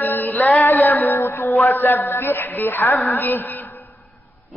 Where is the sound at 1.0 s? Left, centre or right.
Left.